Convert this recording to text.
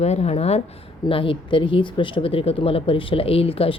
राहणार नाहीत. तर हीच प्रश्नपत्रिका तुम्हाला परीक्षेला येईल का?